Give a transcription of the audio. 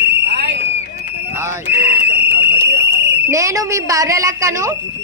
నేను మీ బర్రెలక్కను.